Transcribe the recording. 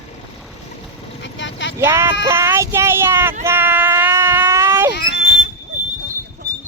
อยากขายจ้า อยากขาย